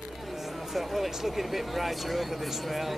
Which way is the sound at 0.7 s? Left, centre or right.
Centre.